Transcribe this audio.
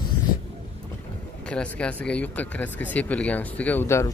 Kraskasiga yuqqa kraska sepilgan ustiga, udar.